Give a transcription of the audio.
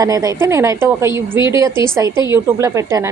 అనేది అయితే నేనైతే ఒక వీడియో తీసి అయితే యూట్యూబ్లో పెట్టాను.